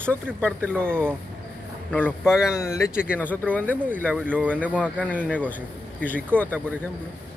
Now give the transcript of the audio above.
Nosotros y parte nos los pagan leche que nosotros vendemos y lo vendemos acá en el negocio. Y ricota, por ejemplo.